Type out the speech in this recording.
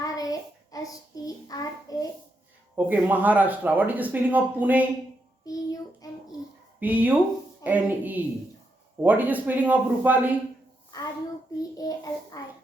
RASTRA. Okay, Maharashtra. What is the spelling of Pune? PUNE. PUNE. What is the spelling of Rupali? RUPALI.